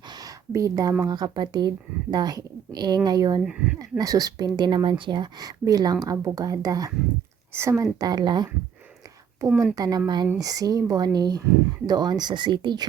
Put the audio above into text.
Bida, mga kapatid, dahil ngayon nasuspindi naman siya bilang abogada. Samantala, pumunta naman si Bonnie doon sa City.